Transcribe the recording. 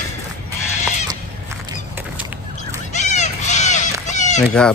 Nag.